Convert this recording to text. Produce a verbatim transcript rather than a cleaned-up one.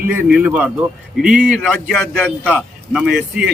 ಇಲ್ಲೇ ನಿಲ್ಲಬಾರ್ದು. ಇಡೀ ರಾಜ್ಯಾದ್ಯಂತ ನಮ್ಮ ಎಸ್ ಸಿ.